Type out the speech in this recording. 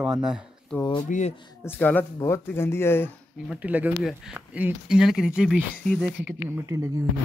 करवाना है। तो अभी ये इसकी हालत बहुत ही गंदी है, मिट्टी लगी हुई है इंजन के नीचे भी, ये देखें कितनी मिट्टी लगी हुई है।